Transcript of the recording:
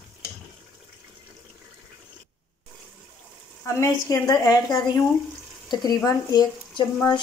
अब मैं इसके अंदर ऐड कर रही हूँ तकरीबन 1 चम्मच।